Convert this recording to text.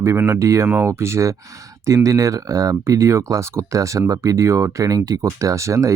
বিভিন্ন ডিএমও অফিসে 3 দিনের পিডিও ক্লাস করতে আসেন বা পিডিও ট্রেনিংটি করতে আসেন।